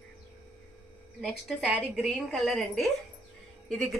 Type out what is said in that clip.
Next sari green colour అండి. ఇది.